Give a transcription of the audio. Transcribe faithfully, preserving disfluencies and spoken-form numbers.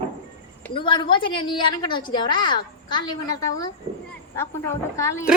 నువ్వు అటు పోతే నేను నీ వెనకట వచ్చిదేవరా? కాలనీ వెళ్తావు కాకుండా ఒకటి కాలనీ.